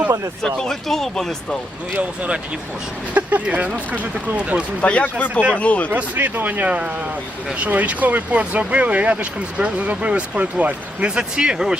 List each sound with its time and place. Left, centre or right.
0.4 s speech: centre
2.0 s speech: right
4.4 s speech: right
4.8 s speech: left
5.9 s speech: right
11.0 s speech: centre